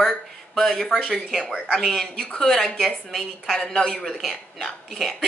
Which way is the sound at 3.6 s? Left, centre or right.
Centre.